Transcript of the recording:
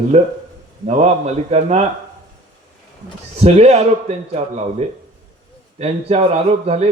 नवाब मलिकांना सगळे आरोप त्यांच्यावर लावले, त्यांच्यावर आरोप झाले.